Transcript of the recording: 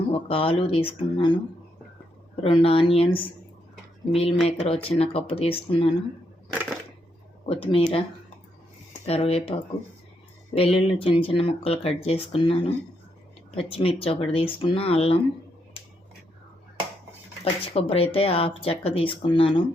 ఒక ఆలు తీసుకున్నాను, 2 onions, meal maker ఒక చిన్న కప్పు తీసుకున్నాను, కొత్తిమీర, కరివేపాకు, వెల్లుల్లి చిన్న చిన్న ముక్కలు కట్ చేసుకున్నాను, పచ్చిమిర్చి ఒకటి తీసుకున్నా, అల్లం, పచ్చి కొబ్బరి అయితే హాఫ్ చెక్క తీసుకున్నాను.